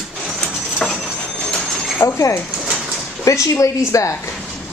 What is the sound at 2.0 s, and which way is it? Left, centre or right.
Speech, left.